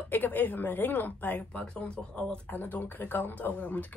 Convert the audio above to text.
Ik heb even mijn ringlamp bijgepakt, want het wordt al wat aan de donkere kant. Oh, dan moet ik